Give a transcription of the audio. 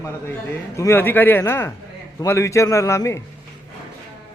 तुम्ही अधिकारी आहे ना, तुम्हाला विचारणार ना आम्ही.